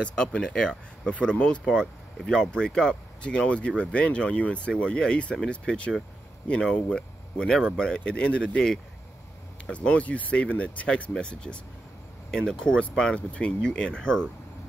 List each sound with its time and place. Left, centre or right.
0.1 s speech: centre